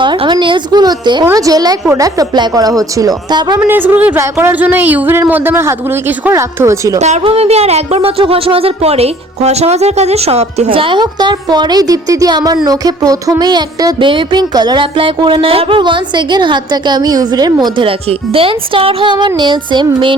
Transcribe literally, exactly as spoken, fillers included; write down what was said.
আমার নেলস গুলোতে কোনো jail like product apply করা হচ্ছিল। তারপর আমার নেলস গুলোকে ড্রাই করার জন্য এই ইউভির মধ্যে আমার হাতগুলোকে কিছুক্ষণ রাখতে হয়েছিল। তারপর মেবি আর একবার মাত্র ঘষা মাজার পরেই ঘষা মাজার কাজের সমাপ্তি হয়। যাই হোক, তারপরেই দীপ্তি দিয়ে আমার নখে প্রথমেই একটা baby pink colour apply করে নেয়। তারপর ওয়ান সেকেন্ড হাতটাকে আমি ইউভির মধ্যে রাখি। দেন স্টার্ট হয় আমার নেলসে।